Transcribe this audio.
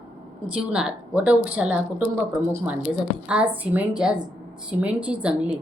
जीवनात वटवृक्षाला कुटुंब प्रमुख मानले जाते. आज सिमेंटची जंगले.